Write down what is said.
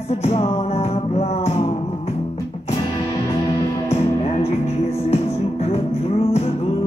Are drawn out long, and you're kissing to cut through the glue.